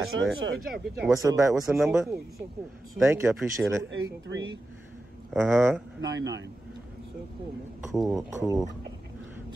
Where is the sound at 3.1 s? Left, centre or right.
Centre.